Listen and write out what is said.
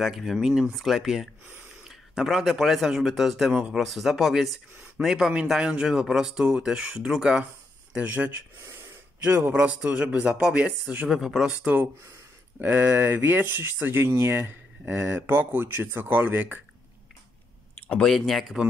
W jakimś innym sklepie. Naprawdę polecam, żeby to temu po prostu zapobiec. No i pamiętając, żeby po prostu też druga też rzecz, żeby po prostu, żeby zapobiec, żeby po prostu wietrzyć codziennie pokój czy cokolwiek. Obojętnie jakie.